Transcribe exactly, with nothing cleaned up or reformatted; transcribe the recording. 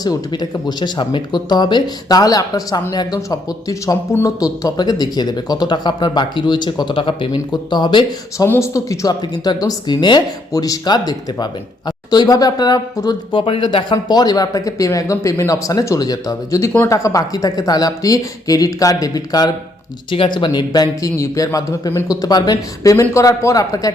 সেই ওটিপিটাকে বসে সাবমিট করতে হবে। তাহলে আপনার সামনে একদম সম্পত্তির সম্পূর্ণ তথ্য আপনাকে দেখিয়ে দেবে, কত টাকা আপনার বাকি রয়েছে, কত টাকা পেমেন্ট করতে হবে, সমস্ত কিছু আপনি কিন্তু একদম স্ক্রিনে পরিষ্কার দেখতে পাবেন। তো এইভাবে আপনারা পুরো প্রপার্টিটা দেখার পর এবার আপনাকে পেমেন্ট একদম পেমেন্ট অপশানে চলে যেতে হবে। যদি কোনো টাকা বাকি থাকে, তাহলে আপনি credit card, debit card, ঠিক আছে, বা নেট ব্যাঙ্কিং, ইউপিআইয়ের মাধ্যমে পেমেন্ট করতে পারবেন। পেমেন্ট করার পর আপনাকে।